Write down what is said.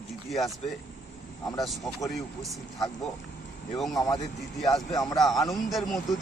দিদি আসবে, আমরা সকলেই উপস্থিত থাকব এবং আমাদের দিদি আসবে, আমরা আনন্দের মধ্য।